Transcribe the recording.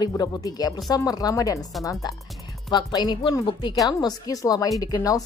2023 bersama Ramadhan Sananta. Fakta ini pun membuktikan meski selama ini dikenal